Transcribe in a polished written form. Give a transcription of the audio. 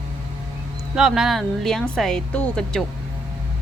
รอบนั้นเลี้ยงใส่ตู้กระจก